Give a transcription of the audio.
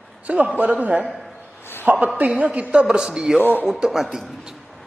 Serah kepada Tuhan. Hak pentingnya kita bersedia untuk mati.